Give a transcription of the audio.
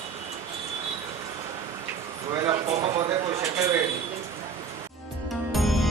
ఒకవేళ పోకపోతే కొంచెం చక్కెర వేయండి.